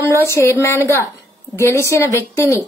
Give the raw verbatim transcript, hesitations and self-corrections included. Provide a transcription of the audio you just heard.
లో చైర్మన్ గా గెలిచిన వ్యక్తిని.